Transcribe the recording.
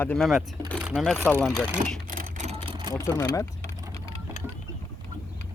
Hadi Mehmet. Mehmet sallanacakmış. Otur Mehmet.